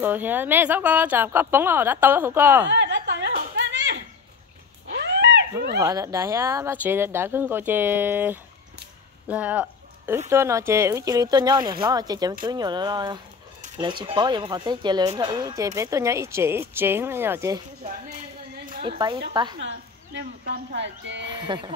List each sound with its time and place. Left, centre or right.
0.0 s speech: centre
2.7 s a sound: right
5.8 s speech: centre
18.7 s a sound: centre
19.4 s speech: centre
20.2 s speech: right
21.3 s speech: centre